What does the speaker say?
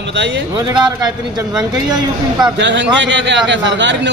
बताइए। रोजगार का इतनी जनसंख्या ही है यूपी का। जनसंख्या क्या सरकारी?